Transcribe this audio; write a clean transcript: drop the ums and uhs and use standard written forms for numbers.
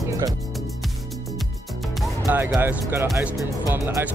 Okay. All right, guys, we got our ice cream from the ice